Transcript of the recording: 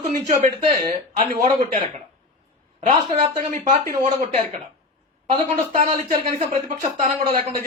నించో పెడితే అన్ని ఓడగొట్టారు అక్కడ. రాష్ట్ర వ్యాప్తంగా మీ పార్టీని ఓడగొట్టారు ఇక్కడ. 11 స్థానాలు ఇచ్చారు, కనీసం ప్రతిపక్ష స్థానం కూడా లేకుండా.